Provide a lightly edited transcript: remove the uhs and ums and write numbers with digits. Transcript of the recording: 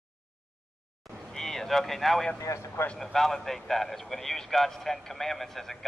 He is. Okay, now we have to ask the question to validate that. As we're going to use God's Ten Commandments as a